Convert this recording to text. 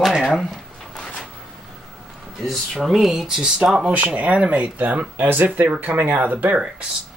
Plan is for me to stop motion animate them as if they were coming out of the barracks.